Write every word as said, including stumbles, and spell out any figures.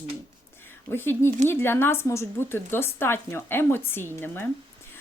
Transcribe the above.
Вихідні дні для нас можуть бути достатньо емоційними.